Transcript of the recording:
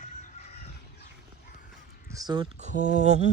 สุดโค้ง